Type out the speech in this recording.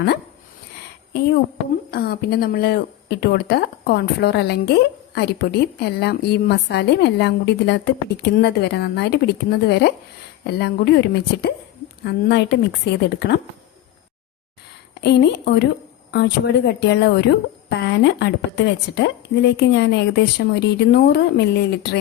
ഈ ഉപ്പും പിന്നെ നമ്മൾ ഇട്ട് കൊടുത്ത കോൺഫ്ലോർ അല്ലെങ്കിൽ അരിപ്പൊടിയും എല്ലാം ഈ മസാലയും എല്ലാം കൂടി ഇതിനകത്ത് പിടിക്കുന്നത് വരെ, നന്നായിട്ട് പിടിക്കുന്നത് വരെ എല്ലാം കൂടി ഒരുമിച്ചിട്ട് നന്നായിട്ട് മിക്സ് ചെയ്തെടുക്കണം. ഇനി ഒരു ചുവട് കട്ടിയുള്ള ഒരു പാന് അടുപ്പത്ത് വെച്ചിട്ട് ഇതിലേക്ക് ഞാൻ ഏകദേശം ഒരു 200 മില്ലി ലിറ്റർ.